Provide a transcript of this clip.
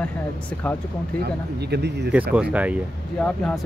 सिखा चुका हूँ, ठीक है ना। ये गंदी चीज़ें। किसको सिखाई है? जी, आप यहाँ से।